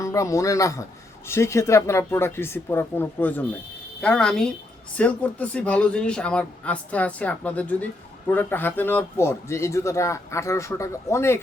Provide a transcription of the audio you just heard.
আমরা মনে না হয়, সেই ক্ষেত্রে আপনারা প্রোডাক্ট রিসিভ করার কোনো প্রয়োজন নেই। কারণ আমি সেল করতেছি ভালো জিনিস, আমার আস্থা আছে আপনাদের যদি প্রোডাক্টটা হাতে নেওয়ার পর যে এই জুতাটা 1800 টাকা অনেক।